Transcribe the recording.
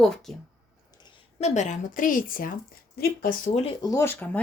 Ми беремо 3 яйця, дрібка солі, ложка.